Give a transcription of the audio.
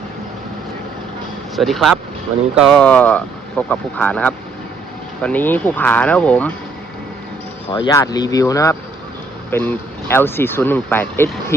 สวัสดีครับ วันนี้ก็ พบกับภูผานะครับ วันนี้ภูผานะครับผม ขออนุญาตรีวิวนะครับ เป็น L4018 SP.